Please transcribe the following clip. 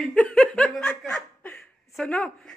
मेरे को देखकर। सुनो।